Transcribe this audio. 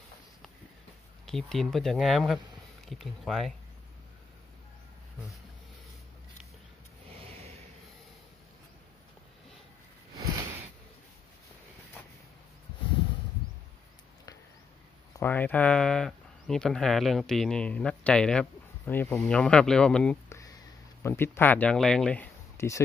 กีบตีนเปิ้นจะงามครับ กีบตีนควาย ควายถ้ามีปัญหาเรื่องตีนนี่หนักใจเลยครับ อันนี้ผมยอมรับเลยว่ามันผิดพลาดอย่างแรงเลย ที่ซื้อ